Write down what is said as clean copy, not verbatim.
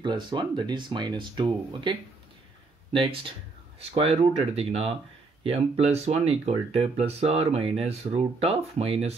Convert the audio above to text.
Plus 1, that is minus 2. Okay, next square root எடுத்தீங்கன்னா m plus 1 equal to plus or minus root of minus.